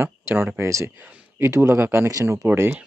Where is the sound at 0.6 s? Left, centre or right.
Right.